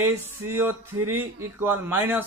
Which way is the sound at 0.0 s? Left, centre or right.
Centre.